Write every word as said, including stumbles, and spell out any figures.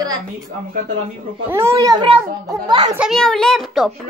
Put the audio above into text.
Mic, am mâncat la mic vreo patru. Nu, eu vreau cu bani să-mi iau laptop.